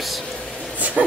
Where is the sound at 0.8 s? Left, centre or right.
Right.